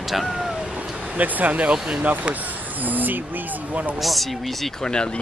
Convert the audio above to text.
Town. Next time they're opening up for C Weezy 101. C Weezy Cornell.